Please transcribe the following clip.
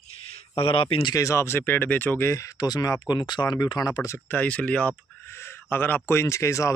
अगर आप इंच के हिसाब से पेड़ बेचोगे तो उसमें आपको नुकसान भी उठाना पड़ सकता है। इसलिए आप अगर आपको इंच के हिसाब